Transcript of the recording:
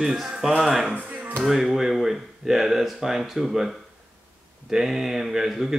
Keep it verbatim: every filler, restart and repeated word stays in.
Is fine. Wait, wait, wait. Yeah, that's fine too, but damn, guys, look at